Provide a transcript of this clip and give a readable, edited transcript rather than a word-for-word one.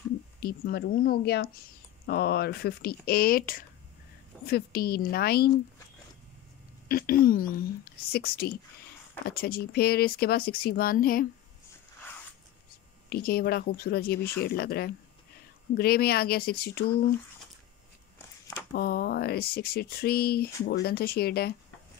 Deep maroon हो गया। और 58, 59, 60। अच्छा जी, फिर इसके बाद 61 है, ठीक है, ये बड़ा खूबसूरत ये भी शेड लग रहा है। ग्रे में आ गया 62 और 63 गोल्डन सा शेड है।